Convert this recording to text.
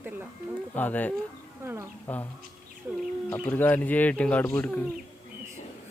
അതെ. ആണോ? ആ, അപ്പോൾ ഒരു കാര്യം ചെയ്യാം, ATM card പോയി എടുക്ക്.